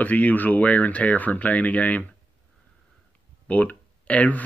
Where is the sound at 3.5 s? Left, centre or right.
Left.